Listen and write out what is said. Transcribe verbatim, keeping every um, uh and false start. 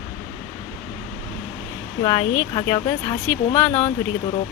이 아이 가격은 사십오만 원 드리도록.